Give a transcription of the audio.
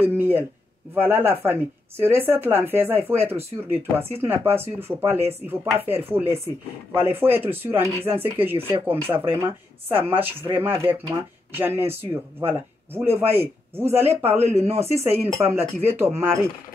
Miel. Voilà la famille. Ce recette-là, en faisant, il faut être sûr de toi. Si tu n'es pas sûr, il ne faut pas laisser, il faut pas faire, il faut laisser. Voilà, il faut être sûr en disant ce que je fais comme ça, vraiment, ça marche vraiment avec moi. J'en ai sûr. Voilà. Vous le voyez. Vous allez parler le nom. Si c'est une femme là, tu veux ton mari.